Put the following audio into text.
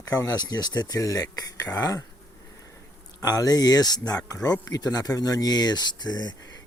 U nas niestety lekka, ale jest nakrop i to na pewno nie jest.